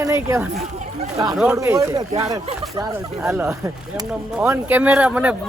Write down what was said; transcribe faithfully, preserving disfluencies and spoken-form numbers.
નહીં કહેવાનું. રોકે છે. હાલો, ઓન કેમેરા મને.